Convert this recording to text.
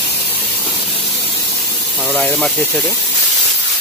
మనోడు ఆయిల్ మార్చేసాడు.